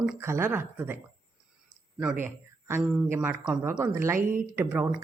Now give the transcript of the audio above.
Colour ಆಗ್ತದೆ ನೋಡಿ. ಹಂಗೆ ಮಾಡ್ಕೊಂಡಾಗ ಒಂದು ಲೈಟ್ ಬ್ರೌನ್.